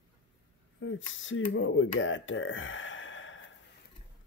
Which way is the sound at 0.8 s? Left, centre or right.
Left.